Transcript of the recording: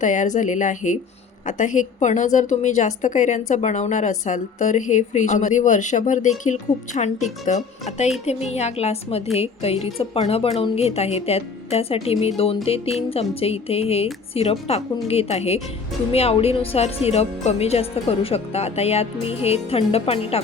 तयार झालेलं आहे. आता हे पन्हं जर तुम्ही जास्त कैऱ्यांचं बनवणार असाल तर हे फ्रीजमध्ये वर्षभर देखील खूप छान टिकतं. आता इथे मी ह्या ग्लासमध्ये कैरीचं पन्हं बनवून घेत आहे. त्यासाठी मी 2 ते 3 चमचे इथे हे सिरप टाकून घेत आहे. तुम्ही आवडीनुसार सिरप कमी जास्त करू शकता. आता यात मी हे थंड पाणी टाकून